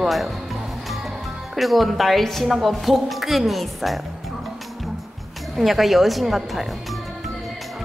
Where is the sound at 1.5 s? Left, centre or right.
Centre.